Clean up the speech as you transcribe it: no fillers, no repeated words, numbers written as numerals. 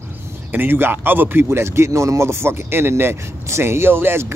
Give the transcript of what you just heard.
And then you got other people that's getting on the motherfucking internet saying, yo, that's good.